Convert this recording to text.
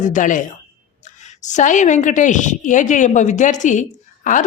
ಇದ್ದಾಳೆ. ಸಾಯಿ ವೆಂಕಟೇಶ್ ಎಜೆ ಎಂಬ ವಿದ್ಯಾರ್ಥಿ 6.